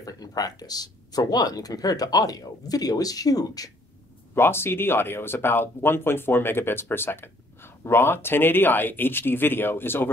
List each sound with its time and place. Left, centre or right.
0.0 s speech: left
4.4 s speech: left